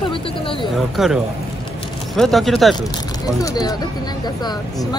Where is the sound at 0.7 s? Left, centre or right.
Centre.